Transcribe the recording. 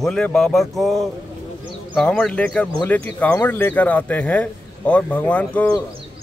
भोले बाबा को कांवड़ लेकर, भोले की कांवड़ लेकर आते हैं और भगवान को।